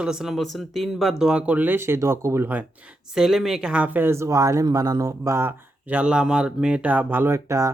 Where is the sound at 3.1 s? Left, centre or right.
Centre.